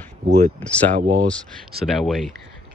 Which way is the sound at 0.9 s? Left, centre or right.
Right.